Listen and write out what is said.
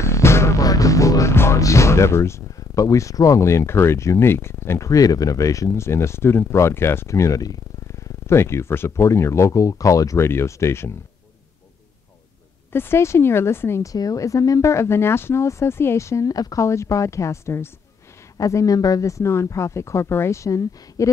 Gonna bite the bullet, hard Endeavors, but we strongly encourage unique and creative innovations in the student broadcast community. Thank you for supporting your local college radio station. The station you are listening to is a member of the National Association of College Broadcasters. As a member of this non-profit corporation, it